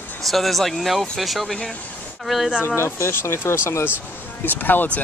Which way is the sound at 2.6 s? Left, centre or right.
Left.